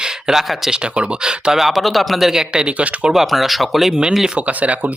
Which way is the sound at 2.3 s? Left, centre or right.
Centre.